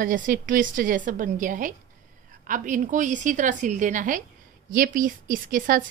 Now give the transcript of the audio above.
जैसे ट्विस्ट जैसा बन गया है। अब इनको इसी तरह सिल देना है। ये पीस इसके साथ।